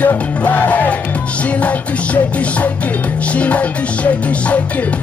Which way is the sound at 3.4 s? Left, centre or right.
Left.